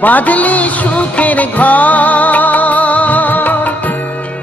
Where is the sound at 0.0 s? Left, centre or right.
Left.